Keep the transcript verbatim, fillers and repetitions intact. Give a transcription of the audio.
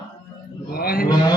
Waheguru.